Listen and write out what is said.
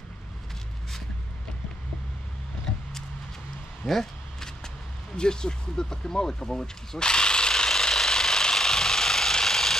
Nie? Gdzieś coś, kurde, takie małe kawałeczki, coś.